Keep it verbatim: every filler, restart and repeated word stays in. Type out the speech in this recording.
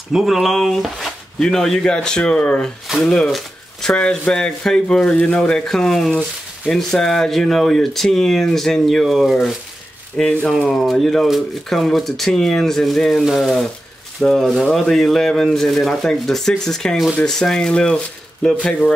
Moving along, you know, you got your, your little trash bag paper, you know, that comes inside, you know, your tens and your, and uh, you know, it comes with the tens and then uh, the, the other elevens, and then I think the sixes came with this same little, little paper.